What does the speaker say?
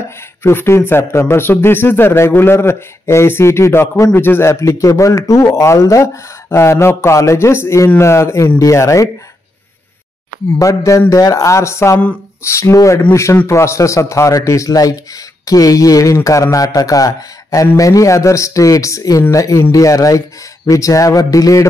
15 September. So this is the regular AICTE document which is applicable to all the colleges in India, right? But then there are some slow admission process authorities like KEA in Karnataka and many other states in India, right, which have a delayed